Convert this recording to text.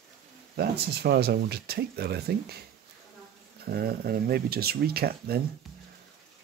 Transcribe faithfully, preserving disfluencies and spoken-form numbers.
That's as far as I want to take that, I think. Uh, and maybe just recap then.